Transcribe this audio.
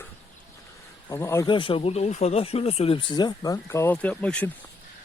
Ama arkadaşlar burada Urfa'da şöyle söyleyeyim size. Ben kahvaltı yapmak için